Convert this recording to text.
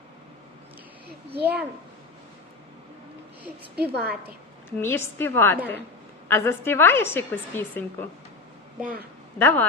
Є співати. Вмієш співати. Да. А заспіваєш якусь пісеньку? Да. Давай.